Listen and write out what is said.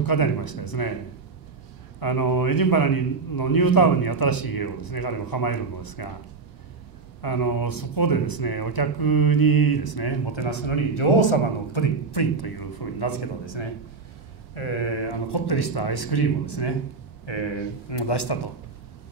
家でありましてですね、エジンバラのニュータウンに新しい家をですね、彼は構えるのですが、そこでですね、お客にですね、もてなすのに女王様のプリンというふうに名付けたですね、こってりしたアイスクリームをですね、もう出したと。